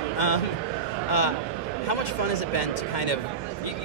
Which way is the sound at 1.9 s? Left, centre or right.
Left.